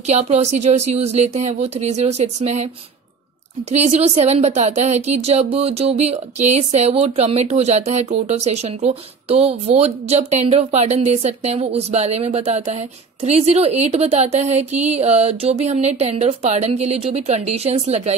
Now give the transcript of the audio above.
क्या procedures use लेते हैं वो 306 में है। 307 बताता है कि जब जो भी केस है वो कमिट हो जाता है court of session को, तो वो जब tender of pardon दे सकते हैं वो उस बारे में बताता है। 308 बताता है कि जो भी हमने tender of pardon के लिए जो भी कंडीशंस लगाई।